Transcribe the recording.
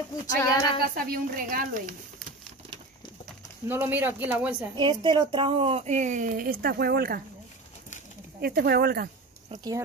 Allá en la casa había un regalo y no lo miro aquí en la bolsa. Este lo trajo, esta fue Olga. Este fue Olga. Porque yo